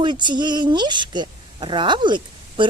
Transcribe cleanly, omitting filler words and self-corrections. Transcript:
Цієї ніжки равлик.